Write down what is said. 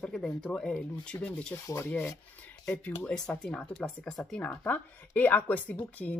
Perché dentro è lucido, invece fuori è satinato, è plastica satinata, e ha questi buchini.